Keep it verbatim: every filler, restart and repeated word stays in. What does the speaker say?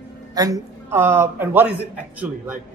And uh, and what is it actually like?